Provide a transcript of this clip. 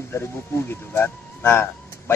Dari buku gitu kan. Nah,